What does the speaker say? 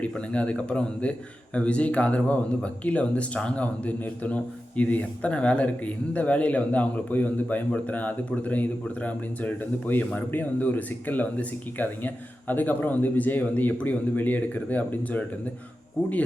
பண்ணுங்கள். அதுக்கப்புறம் வந்து விஜய்க்கு ஆதரவாக வந்து வக்கீலை வந்து ஸ்ட்ராங்காக வந்து நிறுத்தணும். இது எத்தனை வேலை இருக்குது. எந்த வேலையில் வந்து அவங்கள போய் வந்து பயன்படுத்துகிறேன், அது படுத்துகிறேன், இது படுத்துகிறேன் அப்படின்னு சொல்லிட்டு வந்து போய் மறுபடியும் வந்து ஒரு சிக்கலில் வந்து சிக்கிக்காதீங்க. அதுக்கப்புறம் வந்து விஜயை வந்து எப்படி வந்து வெளியே எடுக்கிறது அப்படின்னு சொல்லிட்டு வந்து கூடிய.